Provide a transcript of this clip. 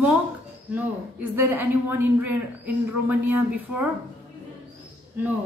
Smoke? No. Is there anyone in Romania before? No.